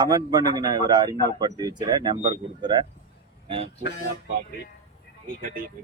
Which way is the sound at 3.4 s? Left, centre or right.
Right.